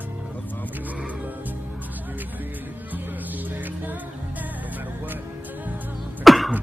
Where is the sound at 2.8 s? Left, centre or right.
Right.